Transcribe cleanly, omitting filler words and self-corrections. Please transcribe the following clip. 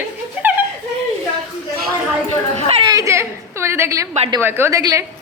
আরে এই যে তুমি দেখলে, বার্থডে বয়কেও দেখলে।